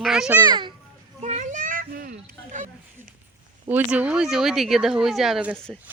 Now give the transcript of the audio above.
মাশাআল্লাহ। ওই যে ওই যে ওই দিকে দেখো, ওই যে আরো গেছে।